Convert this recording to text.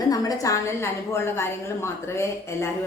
നമ്മുടെ ചാനലിൽ അനുഭവമുള്ള കാര്യങ്ങൾ മാത്രമേ എല്ലാവരും.